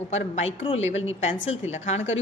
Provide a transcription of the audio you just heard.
ઉપર માઇક્રો લેવલની પેન્સિલથી લખાણ કર્યું.